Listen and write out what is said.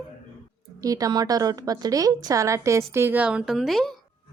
ఈ టమాటా రోటి పచ్చడి చాలా టేస్టీగా ఉంటుంది.